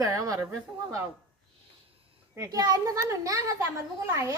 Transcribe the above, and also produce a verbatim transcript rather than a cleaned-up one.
আমার বেশি ভালো। কে আইনা জানো না, হ্যাঁ, আমার বগল আহে।